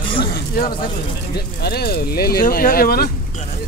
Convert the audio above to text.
अरे ले लेना ये वाला।